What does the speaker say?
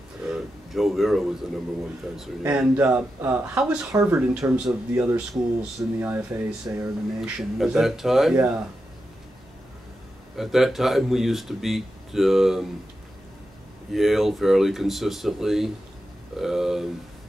Joe Vera was the number one fencer. Yeah. And how was Harvard in terms of the other schools in the IFA, say, or the nation? At that time? Yeah. At that time, we used to beat Yale fairly consistently.